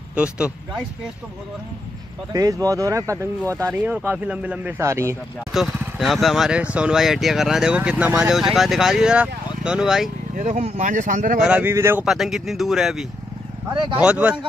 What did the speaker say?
दोस्तों। Guys page तो बहुत हो रहे हैं, पेज बहुत हो रहे हैं, पतंग भी बहुत आ रही है और काफी लंबे लंबे से आ रही हैं। तो यहाँ पे हमारे सोनू भाई अटिया कर रहे हैं, देखो कितना मांझा हो चुका है, दिखा दीजिए जरा सोनू भाई। ये देखो मांझा शानदार है और अभी भी देखो पतंग कितनी दूर है अभी। अरे बहुत बस।